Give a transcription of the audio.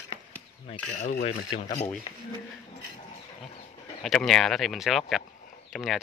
Cái này ở quê mình kêu bằng cá bụi. Ở trong nhà đó thì mình sẽ lót gạch trong nhà.